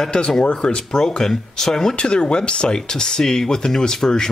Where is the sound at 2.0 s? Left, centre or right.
Left.